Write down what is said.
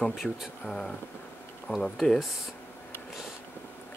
Compute all of this.